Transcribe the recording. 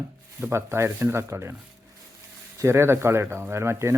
ഇത് 10,000-ന്റെ തക്കാളിയാണ്. ചെറിയ തക്കാളി കേട്ടോ. വേറെ മറ്റേതിന്.